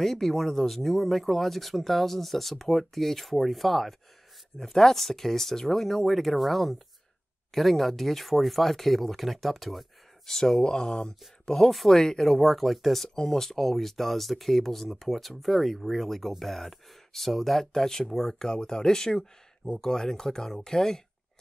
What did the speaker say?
May be one of those newer MicroLogix 1000s that support DH45. And if that's the case, there's really no way to get around getting a DH45 cable to connect up to it. So, but hopefully it'll work like this. Almost always does. The cables and the ports very rarely go bad. So that should work without issue. We'll go ahead and click on OK.